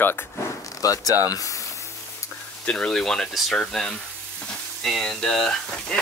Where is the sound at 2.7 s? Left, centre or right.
Centre.